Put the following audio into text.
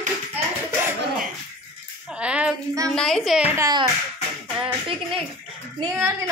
ନାଇଁ, ସେ ଏଟା picnic, new year ଦିନ।